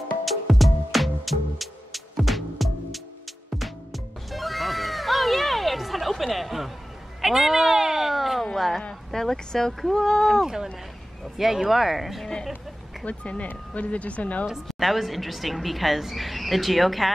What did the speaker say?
Oh yay! I just had to open it. Huh. I did it! Whoa, that looks so cool. I'm killing it. Yeah, you are. What's in it? What is it, just a note? That was interesting because the geocache